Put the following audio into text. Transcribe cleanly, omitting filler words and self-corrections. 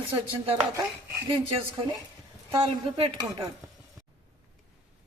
వచ్చిన తర్వాత దించేసుకొని తాలింపు పెట్టుకుంటాను.